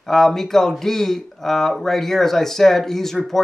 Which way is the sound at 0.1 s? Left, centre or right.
Centre.